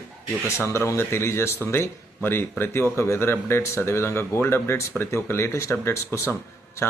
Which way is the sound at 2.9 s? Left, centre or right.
Left.